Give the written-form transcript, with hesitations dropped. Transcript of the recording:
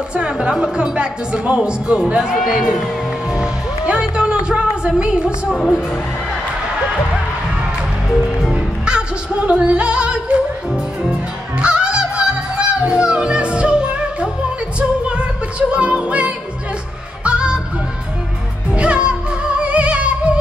Time, but I'm gonna come back to some old school. That's what they do. Y'all ain't throw no draws at me. What's on? I just wanna love you. All I wanna want is to work. I want it to work, but you always just argue. Hey.